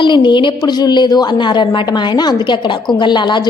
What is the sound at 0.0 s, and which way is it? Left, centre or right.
A woman's voice, left.